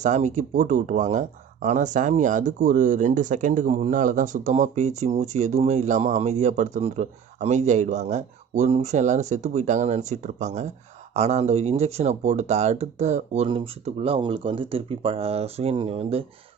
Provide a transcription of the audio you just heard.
சாமிக்கு போட்டு விட்ருவாங்க. ஆனால் சாமி அதுக்கு ஒரு 2 செகண்டுக்கு முன்னால் தான் சுத்தமாக பேச்சு மூச்சு எதுவுமே இல்லாமல் அமைதியாக படுத்துருந்து அமைதியாகிடுவாங்க. ஒரு நிமிஷம் எல்லோரும் செத்து போயிட்டாங்கன்னு நினச்சிட்டு இருப்பாங்க. ஆனால் அந்த இன்ஜெக்ஷனை போட்டு அடுத்த ஒரு நிமிஷத்துக்குள்ளே அவங்களுக்கு வந்து திருப்பி சுயநினைவு வந்து.